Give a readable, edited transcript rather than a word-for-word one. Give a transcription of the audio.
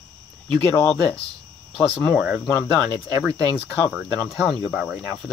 You get all this, plus more. When I'm done, it's everything's covered that I'm telling you about right now for the